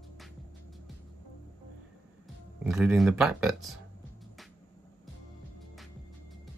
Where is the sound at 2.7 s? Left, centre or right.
Centre.